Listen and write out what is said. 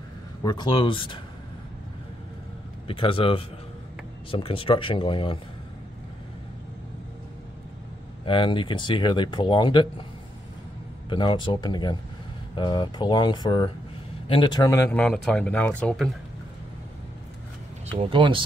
Were closed because of some construction going on. And you can see here they prolonged it, but now it's open again. Prolonged for indeterminate amount of time, but now it's open. So we'll go inside.